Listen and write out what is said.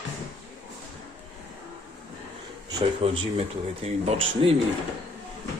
Przechodzimy tutaj tymi bocznymi.